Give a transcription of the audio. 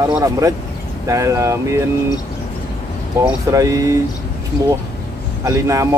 រដ្ឋអាមេរិកដែលមានបងស្រីឈ្មោះអាលីណា។